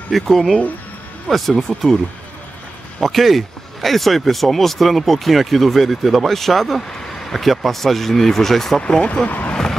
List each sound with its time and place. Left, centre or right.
0.1 s speech: centre
3.0 s speech: centre
9.0 s speech: left
9.3 s vehicle: left